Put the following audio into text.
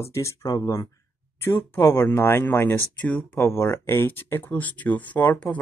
This problem. 2 power 9 minus 2 power 8 equals to 4 power.